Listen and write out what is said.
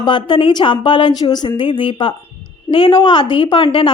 భర్తని చంపాలని చూసింది దీప. నేను ఆ దీప అంటే.